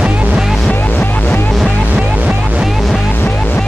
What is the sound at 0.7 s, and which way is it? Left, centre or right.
Music, left.